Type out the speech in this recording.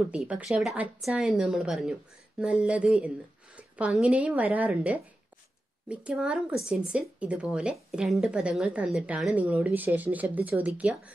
കുട്ടി, പക്ഷെ അവിടെ അച്ഛ എന്ന് നമ്മൾ പറഞ്ഞു, നല്ലത് എന്ന്. അപ്പൊ അങ്ങനെയും വരാറുണ്ട്. മിക്കവാറും ക്വസ്റ്റ്യൻസിൽ ഇതുപോലെ രണ്ട് പദങ്ങൾ തന്നിട്ടാണ് നിങ്ങളോട് വിശേഷണ ശബ്ദം ചോദിക്കുക.